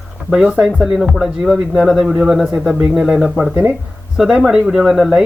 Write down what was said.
ಬಯೋಸೈನ್ಸಲ್ಲಿನೂ ಕೂಡ ಜೀವ ವಿಜ್ಞಾನದ ವಿಡಿಯೋಗಳನ್ನು ಸಹಿತ ಬೇಗನೆ ಲೈನ್ ಅಪ್ ಮಾಡ್ತೀನಿ. ಸೊ ದಯಮಾಡಿ ವಿಡಿಯೋಗಳನ್ನು ಲೈಕ್.